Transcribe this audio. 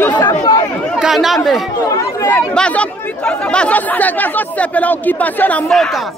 Kanambe bazosepela occupation na mboka.